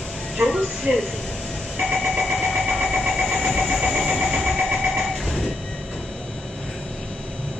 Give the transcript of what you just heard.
Doors closing.